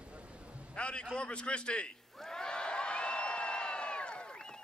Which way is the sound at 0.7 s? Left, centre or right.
Left.